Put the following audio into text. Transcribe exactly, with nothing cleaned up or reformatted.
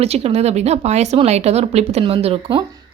புளிச்சு கிடந்தது அப்படின்னா பாயசமும் லைட்டாக தான் ஒரு புளிப்புத்தன்மை வந்து இருக்கும்.